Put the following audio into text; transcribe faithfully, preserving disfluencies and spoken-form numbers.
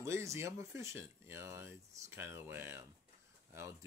Lazy, I'm efficient. You know, it's kind of the way I am. I don't do